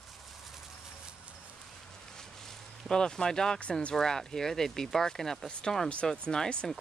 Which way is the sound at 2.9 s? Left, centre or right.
Centre.